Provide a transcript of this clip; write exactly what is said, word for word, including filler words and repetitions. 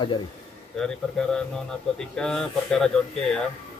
Dari perkara non narkotika, perkara John Kei ya.